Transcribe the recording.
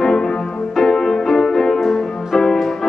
(no speech)